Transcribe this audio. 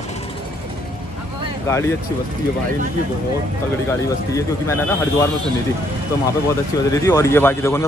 गाड़ी अच्छी बजती है भाई इनकी, बहुत तगड़ी गाड़ी बजती है, क्योंकि मैंने ना हरिद्वार में सुनी थी तो वहाँ पे बहुत अच्छी बज रही थी। और ये बाकी देखो ना।